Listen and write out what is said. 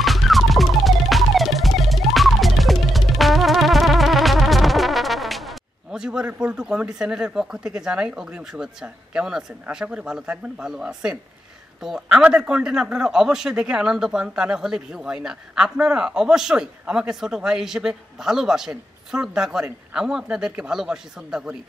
মজিবরের Paltu comedy চ্যানেলের পক্ষ থেকে জানাই অগ্রিম শুভেচ্ছা। কেমন আছেন? আশা করি ভালো থাকবেন, ভালো আছেন। তো আমাদের কন্টেন্ট আপনারা অবশ্যই দেখে আনন্দ পান, তা না হলে ভিউ হয় না। আপনারা অবশ্যই আমাকে ছোট ভাই হিসেবে ভালোবাসেন, শ্রদ্ধা করেন, আমিও আপনাদেরকে ভালোবাসি, শ্রদ্ধা করি।